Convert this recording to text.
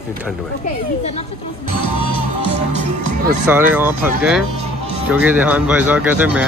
इतनी ठंड में। और सारे वहाँ फंस गए हैं क्योंकि रेहान भाई साहब कहते हैं मैं।